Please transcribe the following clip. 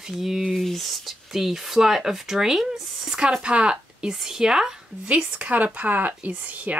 I've used the Flight of Dreams. This cut apart is here. This cut apart is here.